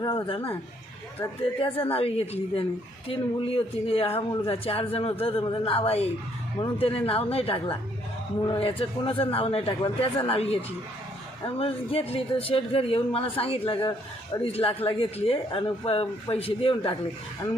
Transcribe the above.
होता ना, तर ते त्याचं नावे घेतली त्याने. तीन मुली होती आणि हा मुलगा, चार जण होतं. तर म्हणजे नाव येईल म्हणून त्याने नाव नाही टाकला. मुलं याचं कुणाचं नाव नाही टाकलं आणि त्याचं नाव घेतली. आणि मग घेतली तर शेठ घरी येऊन मला सांगितलं का 2.5 लाखला घेतली आहे आणि पैसे देऊन टाकले आणि.